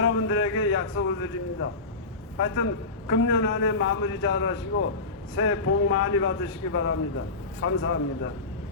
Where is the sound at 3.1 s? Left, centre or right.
Left.